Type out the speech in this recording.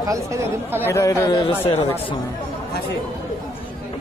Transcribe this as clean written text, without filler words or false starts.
এটা এটা এটা দেখছি।